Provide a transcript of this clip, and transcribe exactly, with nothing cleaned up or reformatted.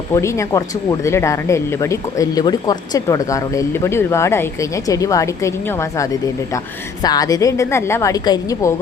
പൊടി ഞാൻ കുറച്ച് കൂടുതൽ ഇടാറുണ്ട്. എല്ലുപൊടി എല്ലുപൊടി കുറച്ചിട്ട് കൊടുക്കാറുള്ളൂ. എല്ലുപൊടി ഒരുപാടായി കഴിഞ്ഞാൽ ചെടി വാടിക്കരിഞ്ഞു പോകാൻ സാധ്യതയുണ്ട് കേട്ടോ. സാധ്യതയുണ്ടെന്നല്ല, വാടിക്കരിഞ്ഞ് പോകും.